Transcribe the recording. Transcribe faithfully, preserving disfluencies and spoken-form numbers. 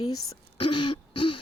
Is.